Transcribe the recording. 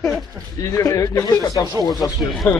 И не выход, а вход вообще.